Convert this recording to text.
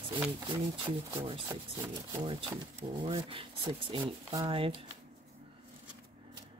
8 3 2 4 6 8 4 2 4 6 8 5.